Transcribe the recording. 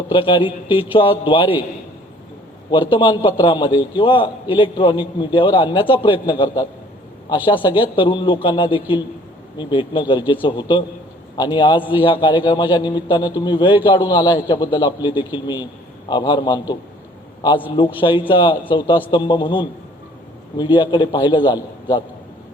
पत्रकारितेच्या द्वारे वर्तमानपत्रामध्ये किंवा इलेक्ट्रॉनिक मीडियावर आणण्याचा प्रयत्न करतात, अशा सगळ्या तरुण लोकांना देखील मी भेटणं गरजेचं होतं. आणि आज ह्या कार्यक्रमाच्या निमित्तानं तुम्ही वेळ काढून आला, ह्याच्याबद्दल आपले देखील मी आभार मानतो. आज लोकशाहीचा चौथा स्तंभ म्हणून मीडियाकडे पाहिलं जातं.